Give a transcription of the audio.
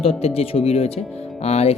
তত্ত্বের যে ছবি রয়েছে। আর।